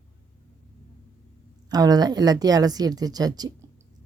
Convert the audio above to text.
அவ்வளோதான், எல்லாத்தையும் அலசி எடுத்து வச்சாச்சு.